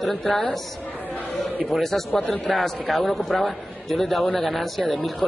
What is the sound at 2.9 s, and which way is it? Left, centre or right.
A man's voice, centre.